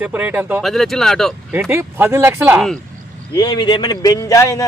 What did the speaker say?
చెప్పు రేట్ ఎంత? 10 లక్షలు ఆటో. ఏంటి 10 లక్షలా? ఏమి ఇది ఏమైనా బెంజా?